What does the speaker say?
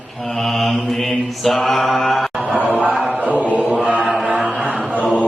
Gacchāmi. Sā bhagavato arahato